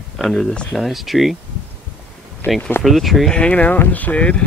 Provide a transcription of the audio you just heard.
Under this nice tree. Thankful for the tree. Hanging out in the shade.